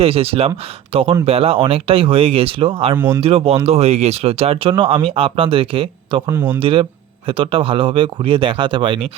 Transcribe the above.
এসেছিলাম তখন বেলা অনেকটাই হয়ে গিয়েছিলো আর মন্দিরও বন্ধ হয়ে গিয়েছিলো, যার জন্য আমি আপনাদেরকে তখন মন্দিরের ভেতরটা ভালোভাবে ঘুরিয়ে দেখাতে পারিনি।